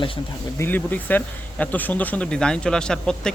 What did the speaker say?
Collection থাকবে। দিল্লি বুটিক্সের এত সুন্দর সুন্দর ডিজাইন চলে আসছে, আর প্রত্যেক।